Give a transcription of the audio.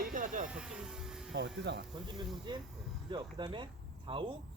이렇게 나죠. 적진, 뜨잖아. 전진, 후진, 그죠? 그 다음에 좌우.